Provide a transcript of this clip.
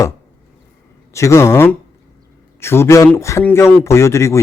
지금 주변 환경 보여드리고.